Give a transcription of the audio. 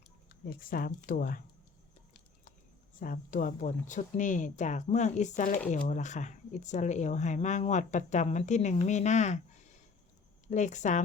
เลขสามตัว สามตัวบนชุดนี้จากเมืองอิสราเอลล่ะค่ะ อิสราเอลให้มางวดประจำวันที่ 1 มีนา เลขสาม